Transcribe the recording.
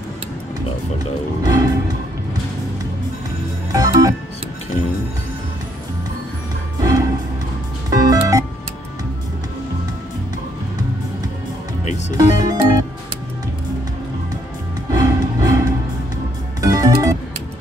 Buffalo. Some kings. Aces.